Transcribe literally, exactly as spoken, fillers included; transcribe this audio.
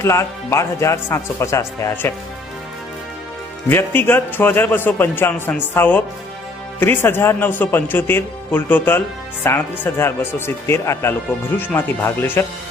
લાખ બાર હજાર સાતસો પચાસ થયા છે. વ્યક્તિગત છ હજાર બસો પંચાણું, સંસ્થાઓ ત્રીસ હજાર નવસો પંચોતેર, કુલ ટોટલ સાડત્રીસ હજાર બસો સિત્તેર આટલા લોકો ભરૂચમાંથી ભાગ લેશે.